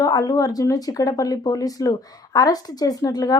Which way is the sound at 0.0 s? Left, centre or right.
Left.